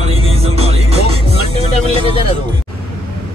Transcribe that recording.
वो मल्टीविटामिन लेके जा रहा तू।